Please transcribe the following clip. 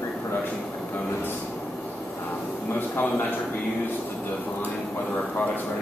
Production of components. The most common metric we use to define whether a product's ready